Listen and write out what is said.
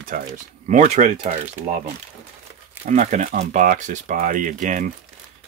Tires. More treaded tires. Love them. I'm not going to unbox this body again.